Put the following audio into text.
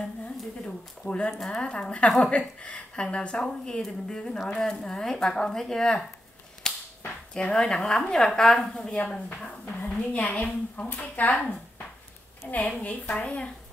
Đó, đưa cái đùi cùi lên đó, thằng nào xấu cái kia thì mình đưa cái nọ lên. Đấy, bà con thấy chưa? Trời ơi, nặng lắm nha bà con. Bây giờ mình hình như nhà em không cái cân. Cái này em nghĩ phải.